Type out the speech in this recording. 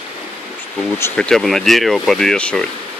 Что лучше хотя бы на дерево подвешивать.